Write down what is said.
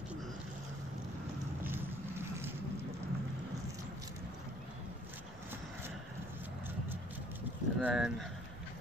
And then